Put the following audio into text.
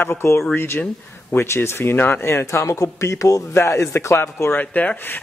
Clavicle region, which is, for you not anatomical people, that is the clavicle right there.